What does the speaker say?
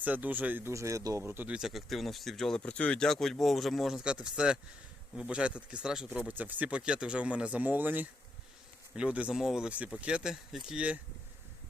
Це дуже і дуже є добре. Тут дивіться, як активно всі бджоли працюють. Дякувати Богу, вже можна сказати, все. Вибачайте, такі страшно тут робиться. Всі пакети вже в мене замовлені. Люди замовили всі пакети, які є.